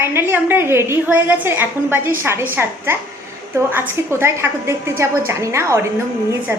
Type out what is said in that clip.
Finally আমরা ready হয়ে গেছে, এখন বাজে 7:30। তো আজকে কোথায় ঠাকুর দেখতে যাব জানি না, অরিন্দম নিয়ে যাবে।